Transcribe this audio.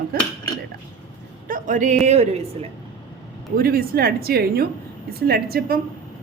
നമുക്ക് ഇതിടാം. ഒരേ ഒരു വിസിൽ, ഒരു വിസിലടിച്ച് കഴിഞ്ഞു. വിസിലടിച്ചപ്പം